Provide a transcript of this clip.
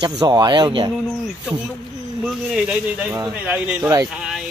Chép giò đấy không nhỉ? Nuôi trông nó mương cái này đây này đây, cái này đây này. Chỗ này.